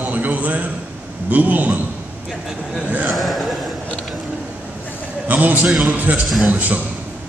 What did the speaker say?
Want to go there? Boo on them. Yeah. I'm going to sing a little testimony song.